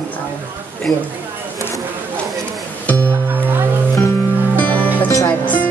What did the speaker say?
Hour. Yeah. Let's try this.